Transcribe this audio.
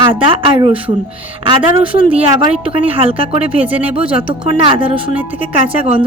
আদা আর রসুন। আদা রসুন দিয়ে আবার একটুখানি হালকা করে ভেজে নেব যতক্ষণ না আদা রসুনের থেকে কাঁচা গন্ধ।